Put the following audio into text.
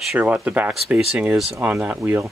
Sure what the back spacing is on that wheel.